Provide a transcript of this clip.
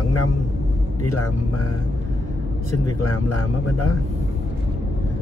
Quận 5 đi làm, xin việc làm ở bên đó.